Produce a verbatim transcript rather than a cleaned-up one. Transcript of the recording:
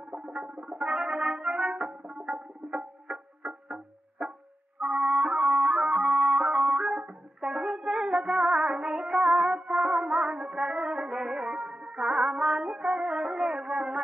कहीं दिल लगाने का सामान कर ले, सामान कर ले वो।